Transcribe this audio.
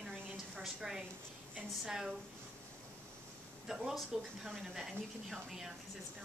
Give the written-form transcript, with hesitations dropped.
Entering into first grade. And so the oral school component of that, and you can help me out because it's been